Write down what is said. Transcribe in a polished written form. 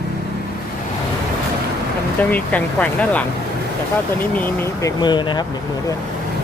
มันจะมีแกว่งๆด้านหลัง แต่ก็ตัวนี้มีเบรกมือนะครับเบรกมือด้วย